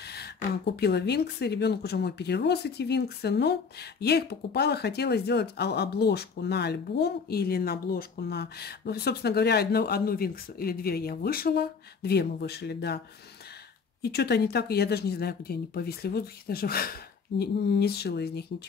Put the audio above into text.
Купила винксы, ребенок уже мой перерос эти винксы, но я их покупала, хотела сделать обложку на альбом или на обложку на... Ну, собственно говоря, одну винкс или две я вышила, две мы вышили, да. И что-то они так, я даже не знаю, где они повисли в воздухе, даже не сшила из них ничего.